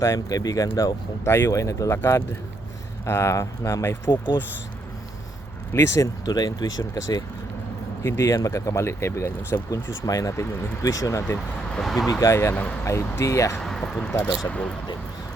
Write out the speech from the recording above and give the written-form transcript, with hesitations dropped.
Time, kaibigan daw, kung tayo ay naglalakad na may focus, listen to the intuition kasi hindi yan magkakamali, kaibigan. Yung subconscious mind natin, yung intuition natin, magbibigay yan ng idea papunta daw sa goal natin.